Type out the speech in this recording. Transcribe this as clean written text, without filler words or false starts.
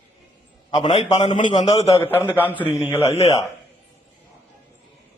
அப்ப நைட் 12 மணிக்கு வந்தாலும் திறந்து காமிச்சிருவீங்க நீங்களா இல்லையா?